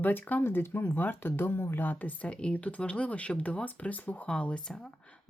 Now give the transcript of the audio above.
Батькам з дітьми варто домовлятися, і тут важливо, щоб до вас прислухалися.